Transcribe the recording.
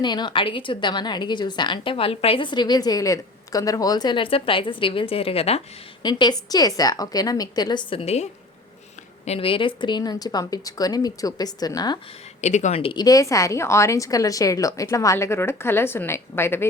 నేను అడిగి చూద్దామని అడిగి చూసా. అంటే వాళ్ళు ప్రైజెస్ రివీల్ చేయలేదు. కొందరు హోల్సేలర్సే ప్రైజెస్ రివీల్ చేయరు కదా. నేను టెస్ట్ చేసా, ఓకేనా, మీకు తెలుస్తుంది. నేను వేరే స్క్రీన్ నుంచి పంపించుకొని మీకు చూపిస్తున్నా. ఇదిగోండి, ఇదే శారీ ఆరెంజ్ కలర్ షేడ్లో. ఇట్లా వాళ్ళ దగ్గర కూడా కలర్స్ ఉన్నాయి by the way.